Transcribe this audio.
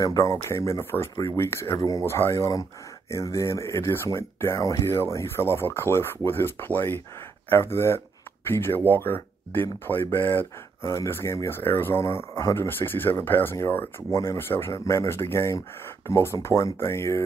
Sam Darnold came in the first 3 weeks. Everyone was high on him. And then it just went downhill, and he fell off a cliff with his play. After that, PJ Walker didn't play bad in this game against Arizona. 167 passing yards, one interception, managed the game. The most important thing